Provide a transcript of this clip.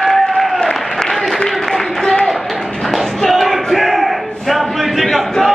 Let me see your fucking dick! Stop your dick! Stop putting dick up.